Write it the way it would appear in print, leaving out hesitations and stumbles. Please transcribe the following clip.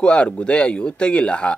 Ku aarguday ayuu u tegi lahaa.